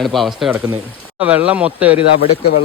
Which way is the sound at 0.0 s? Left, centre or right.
Centre.